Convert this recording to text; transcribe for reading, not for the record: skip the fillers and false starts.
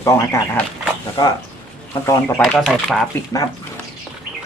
กรองอากาศนะครับ แล้วก็ ขั้นตอนต่อไปก็ใส่ฝาปิดนะครับ